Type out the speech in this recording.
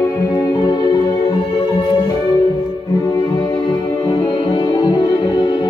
(no speech)